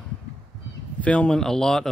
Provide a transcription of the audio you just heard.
Filming a lot